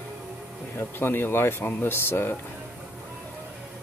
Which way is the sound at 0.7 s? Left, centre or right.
Left.